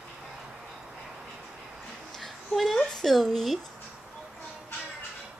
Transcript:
What else, Sylvie?